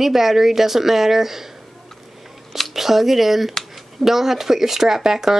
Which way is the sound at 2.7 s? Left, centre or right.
Centre.